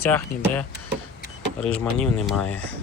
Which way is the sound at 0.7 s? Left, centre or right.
Right.